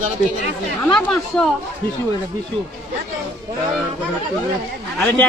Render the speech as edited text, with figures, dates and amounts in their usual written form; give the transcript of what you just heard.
আমার 500। বিশু, এটা বিশু।